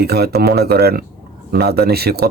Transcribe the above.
হয়তো মনে করেন না জানি সে কত।